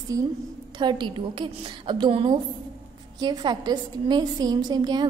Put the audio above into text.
16 32। Okay, अब दोनों के फैक्टर्स में सेम सेम क्या है?